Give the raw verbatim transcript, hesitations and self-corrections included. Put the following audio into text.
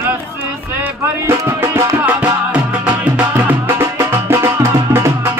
रस से भरी।